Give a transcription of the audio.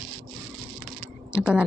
അപ്പോൾ.